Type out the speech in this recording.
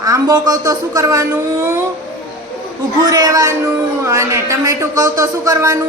આંબો કહું તો શું કરવાનું? ઊભું રહેવાનું. અને ટમેટું કહું તો શું કરવાનું?